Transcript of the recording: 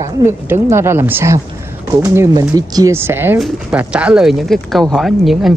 Sản lượng trứng nó ra làm sao, cũng như mình đi chia sẻ và trả lời những cái câu hỏi những anh.